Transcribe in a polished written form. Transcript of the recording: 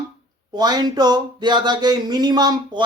পয়েন্টও দেওয়া থাকে। এই মিনিমাম।